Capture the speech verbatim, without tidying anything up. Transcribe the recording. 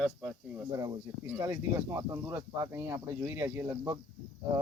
દસ પાંચ દિવસ. બરાબર છે. પિસ્તાલીસ દિવસનો આ તંદુરસ્ત પાક અહીં આપણે જોઈ રહ્યા છીએ. લગભગ.